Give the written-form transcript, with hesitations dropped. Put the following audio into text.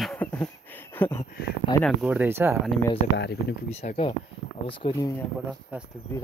होइन गोड्दैछ। अनि मेरो चाहिँ भारी पनि पुगिसक्यो। अब उसको नि यहाँबाट कस्तो।